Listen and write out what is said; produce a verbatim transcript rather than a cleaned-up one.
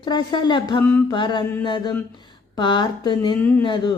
ശലഭം പറന്നതും പാർത്തു നിന്നതു.